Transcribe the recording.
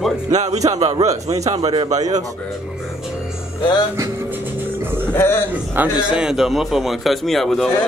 Nah, we talking about Russ. We ain't talking about everybody else. My bad, my bad. Yeah. I'm just saying though, motherfucker wanna cuss me out with all.